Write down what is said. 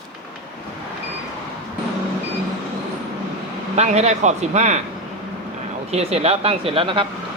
ตั้งให้ได้ขอบ 15โอเคเสร็จแล้วตั้งเสร็จแล้วนะครับ